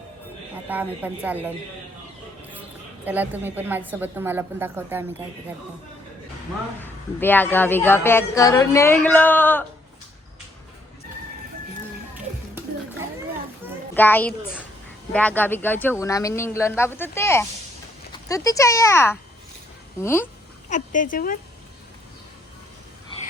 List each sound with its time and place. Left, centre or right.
0.7 s speech: centre
3.1 s speech: centre
6.7 s speech: centre
12.1 s music: centre
13.9 s speech: centre
20.7 s speech: left